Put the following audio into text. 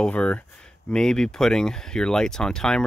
Over maybe putting your lights on timer.